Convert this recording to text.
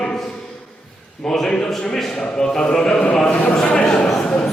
Może i do Przemyśla, bo ta droga prowadzi do Przemyśla.